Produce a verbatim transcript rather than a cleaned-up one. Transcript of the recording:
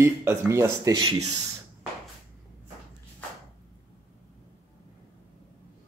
As minhas T X.